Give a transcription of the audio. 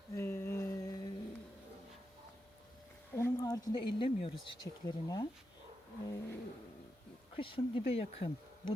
Onun haricinde ellemiyoruz çiçeklerine. Kışın dibe yakın. Bu